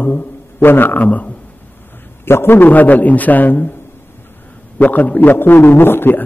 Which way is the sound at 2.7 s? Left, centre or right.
Left.